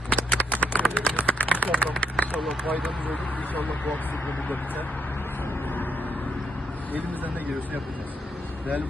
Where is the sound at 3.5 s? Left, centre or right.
Left.